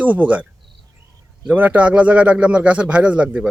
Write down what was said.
উপকার। যেমন একটা আগলা জায়গায় রাখলে আপনার গাছের ভাইরাস লাগতে পারে।